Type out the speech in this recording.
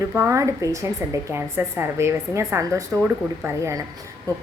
ഒരുപാട് പേഷ്യൻസ് ഉണ്ട്, cancer survivors. ഞാൻ സന്തോഷത്തോടു കൂടി പറയുകയാണ്.